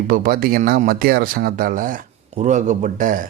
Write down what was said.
இப்போ பார்த்திங்கன்னா மத்திய அரசாங்கத்தால் உருவாக்கப்பட்ட.